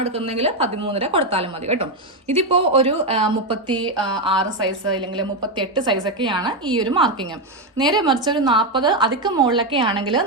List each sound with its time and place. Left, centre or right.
0.0 s a woman's voice: centre